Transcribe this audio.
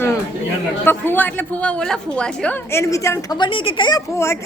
પણ ફુવા એટલે ફુવા ઓલા ફુવા છે હો. એને બિચારાને ખબર નહીં કે કયા ફુવા.